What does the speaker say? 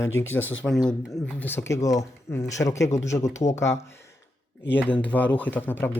Dzięki zastosowaniu wysokiego, szerokiego, dużego tłoka, jeden, dwa ruchy tak naprawdę.